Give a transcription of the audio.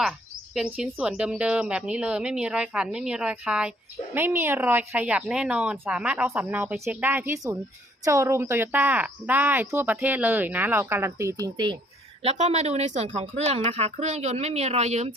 เป็นชิ้นส่วนเดิมๆแบบนี้เลย ไม่มีรอยขัน ไม่มีรอยคาย ไม่มีรอยขยับแน่นอน สามารถเอาสำเนาไปเช็คได้ที่ศูนย์โชว์รูมโตโยต้าได้ทั่วประเทศเลยนะ เราการันตีจริง ๆ แล้วก็มาดูในส่วนของเครื่องนะคะ เครื่องยนต์ไม่มีรอยเยิ้ม